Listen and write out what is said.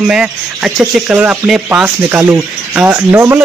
मैं अच्छे अच्छे कलर अपने पास निकालूँ। नॉर्मल।